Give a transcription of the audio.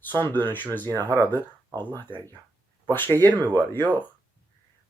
Son dönüşümüz yenə haradır? Allah dərgahı. Başqa yer mi var? Yox.